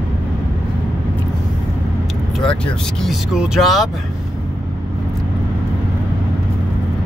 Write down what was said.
Director of ski school job.